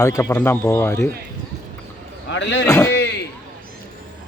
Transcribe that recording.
அதுக்கப்புறம் தான் போவார்.